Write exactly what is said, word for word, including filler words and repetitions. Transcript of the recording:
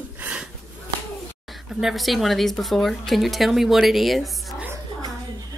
I've never seen one of these before. Can you tell me what it is?